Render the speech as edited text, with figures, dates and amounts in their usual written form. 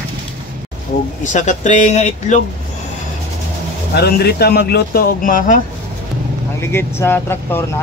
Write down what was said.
Og isa ka tray nga itlog. Aron diri ta magluto og maha. Ang ligid sa traktor na.